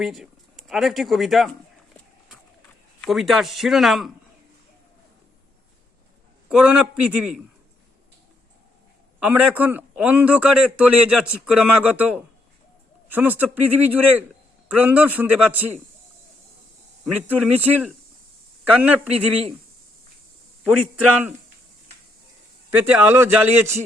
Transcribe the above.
আরেকটি কবিতা, কবিতার শিরোনাম করোনা পৃথিবী। আমরা এখন অন্ধকারে তলিয়ে যাচ্ছি ক্রমাগত, সমস্ত পৃথিবী জুড়ে ক্রন্দন শুনতে পাচ্ছি, মৃত্যুর মিছিল, কান্নার পৃথিবী, পরিত্রাণ পেতে আলো জ্বালিয়েছি।